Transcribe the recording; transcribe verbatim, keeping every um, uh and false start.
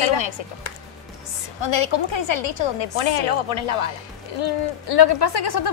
Ser un éxito. Donde, ¿cómo que dice el dicho? Donde pones el ojo, pones la bala. Lo que pasa es que eso.